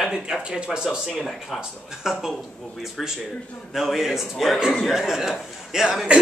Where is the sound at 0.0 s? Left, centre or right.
Centre.